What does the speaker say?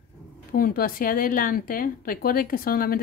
Punto hacia adelante. Recuerden que solamente